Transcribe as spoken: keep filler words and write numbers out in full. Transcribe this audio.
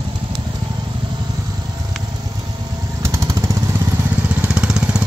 (no speech)